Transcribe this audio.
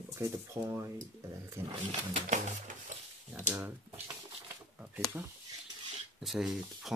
Okay, the point, I can another paper. Let's say the point.